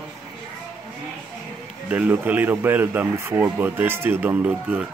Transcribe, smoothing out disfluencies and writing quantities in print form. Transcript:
They look a little better than before, but they still don't look good.